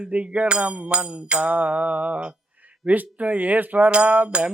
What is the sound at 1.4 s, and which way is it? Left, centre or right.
Music, right.